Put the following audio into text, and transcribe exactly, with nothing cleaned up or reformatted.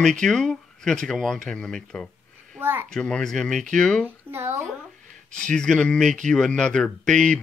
Make you? It's gonna take a long time to make though. What? Do you know what mommy's gonna make you? No. She's gonna make you another baby.